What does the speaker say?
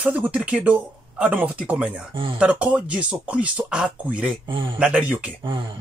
Bathi gũtirĩ kĩndũ andũ mabatiĩ kũmenya, tondũ ko Jesu Kristo akuire na ndariũke.